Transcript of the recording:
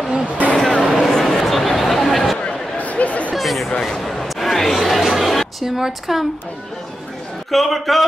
Two more to come. Cover, cover.